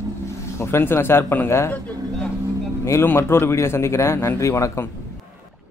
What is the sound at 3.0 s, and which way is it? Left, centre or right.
Speech, left.